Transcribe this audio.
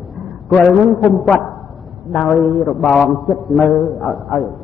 គល់នឹងហ៊ុំព័ទ្ធដោយរបងចិត្តមើលឲ្យ។